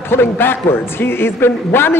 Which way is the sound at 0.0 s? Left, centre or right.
Left.